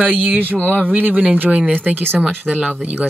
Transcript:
Per usual, I've really been enjoying this. Thank you so much for the love that you guys